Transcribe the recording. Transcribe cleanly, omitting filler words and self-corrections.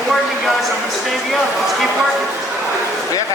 Working, guys. I'm gonna stand you up. Let's keep working.